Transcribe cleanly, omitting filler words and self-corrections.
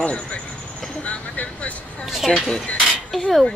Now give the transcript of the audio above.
Just drink it. Ew.